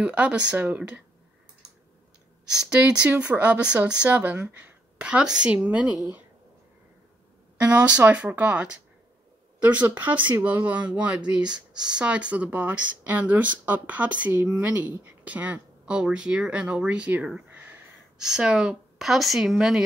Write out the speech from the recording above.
Episode. Stay tuned for episode 7, Pepsi Mini. And also I forgot, there's a Pepsi logo on one of these sides of the box, and there's a Pepsi Mini can over here and over here. So, Pepsi Mini.